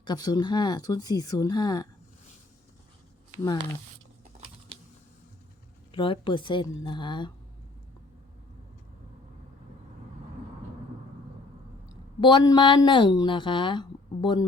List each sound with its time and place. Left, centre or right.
0.0 s speech: centre
4.2 s a sound: right
5.9 s a woman's voice: left
12.2 s a woman's voice: centre